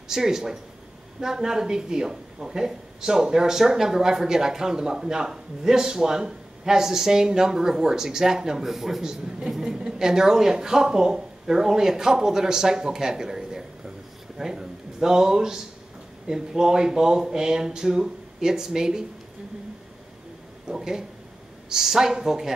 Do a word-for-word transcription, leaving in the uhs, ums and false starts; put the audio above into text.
Seriously, not, not a big deal, okay? So there are a certain number, I forget, I counted them up. Now, this one has the same number of words, exact number of words. And there are only a couple, there are only a couple that are sight vocabulary there, right? Those employ both and to, its maybe, okay? Sight vocabulary.